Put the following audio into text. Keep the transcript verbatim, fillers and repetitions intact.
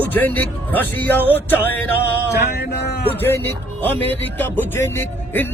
বুঝে নিক রাশিয়া ও China, China. বুঝে নিক আমেরিকা, বুঝে নিক।